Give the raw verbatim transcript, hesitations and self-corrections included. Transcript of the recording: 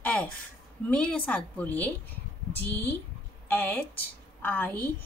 F। मेरे साथ बोलिए जी एच I.